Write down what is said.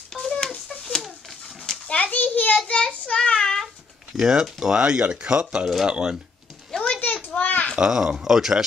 Oh no, it's stuck here. Daddy, here's the trash. Yep. Wow, you got a cup out of that one. No, it's a trash. Oh, trash.